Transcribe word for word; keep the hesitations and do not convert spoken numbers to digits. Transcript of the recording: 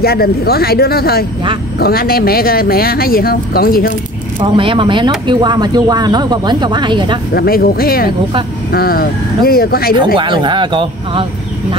Gia đình thì có hai đứa đó thôi. Dạ. Còn anh em mẹ mẹ hay gì không? Còn gì không? Còn mẹ mà mẹ nói kêu qua mà chưa qua, nói qua bển cho bà hay rồi đó. Là mẹ ruột ấy. Mẹ ruột á. Ờ. Với có hai đứa không qua luôn hả cô? Ờ.